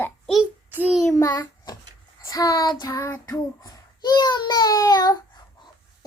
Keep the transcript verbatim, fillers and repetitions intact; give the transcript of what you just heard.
있지만 사자도 위험해요.